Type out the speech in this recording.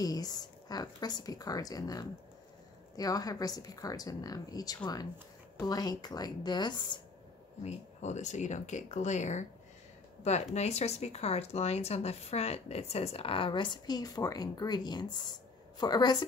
These have recipe cards in them. They all have recipe cards in them, each one blank like this. Let me hold it so you don't get glare. But nice recipe cards, lines on the front. It says a recipe for ingredients, for a recipe.